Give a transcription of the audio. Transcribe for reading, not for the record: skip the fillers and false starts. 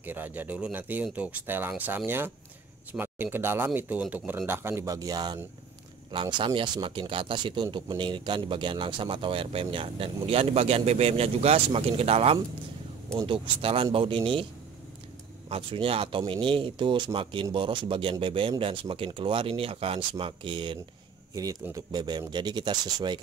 Kira aja dulu. Nanti untuk setel langsamnya semakin ke dalam itu untuk merendahkan di bagian langsam ya, semakin ke atas itu untuk meninggikan di bagian langsam atau RPM nya. Dan kemudian di bagian BBM nya juga semakin ke dalam untuk setelan baut ini, maksudnya atom ini itu semakin boros di bagian BBM, dan semakin keluar ini akan semakin irit untuk BBM. Jadi kita sesuaikan.